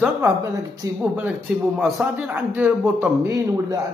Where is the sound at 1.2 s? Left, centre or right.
Centre.